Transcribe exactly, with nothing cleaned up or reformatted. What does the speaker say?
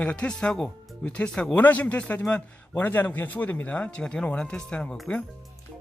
테스트하고 테스트하고 원하시면 테스트하지만 원하지 않으면 그냥 수거됩니다. 지금 같은 경우는 원한 테스트하는 거고요.